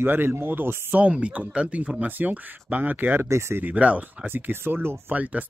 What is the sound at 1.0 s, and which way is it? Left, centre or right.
Speech, right.